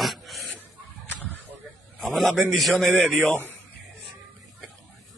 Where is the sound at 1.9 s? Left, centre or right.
Centre.